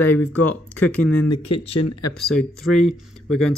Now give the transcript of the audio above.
Today we've got Cooking in the Kitchen, episode 3. We're going